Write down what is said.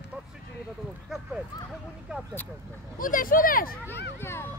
Patrzycie nie wiadomo. Kasper, komunikacja ciągle. Uderz, uderz!